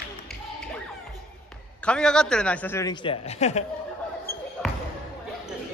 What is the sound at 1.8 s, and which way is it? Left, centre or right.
A man's voice, centre.